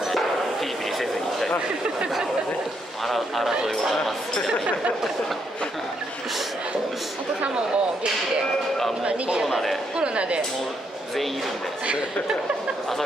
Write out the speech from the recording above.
ピリピリせずに行きたいです。争いはあんま好きじゃない。お子さんももう元気で。あ、もうコロナで。コロナで。もう全員いるんで。朝。